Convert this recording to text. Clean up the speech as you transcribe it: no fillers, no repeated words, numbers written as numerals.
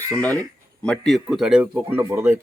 ఉండాలి. మట్టి ఎక్కువ తడైపోకుండా బురద.